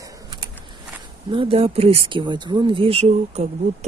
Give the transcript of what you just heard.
Надо опрыскивать. Вон вижу, как будто